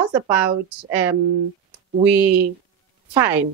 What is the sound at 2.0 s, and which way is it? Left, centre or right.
Speech, centre.